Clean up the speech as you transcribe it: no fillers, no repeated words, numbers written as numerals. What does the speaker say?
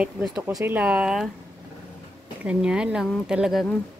Gusto ko sila. Kanya lang talagang.